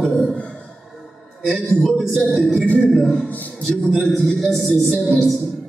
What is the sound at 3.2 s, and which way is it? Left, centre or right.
Speech, left.